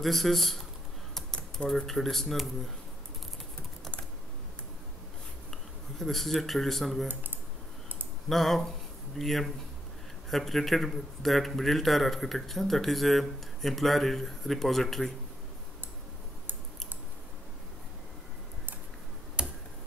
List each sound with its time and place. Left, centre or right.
0.0 s speech: centre
1.7 s speech: centre
5.5 s speech: centre
8.3 s speech: centre
19.4 s finger snapping: centre